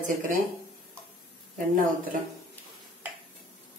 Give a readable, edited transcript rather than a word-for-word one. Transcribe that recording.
வச்சுருக்கிறேன். எண்ணெய் ஊற்றுறேன்.